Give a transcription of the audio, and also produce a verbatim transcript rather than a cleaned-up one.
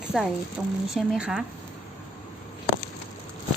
ใส่ตรงนี้ใช่ไหมคะ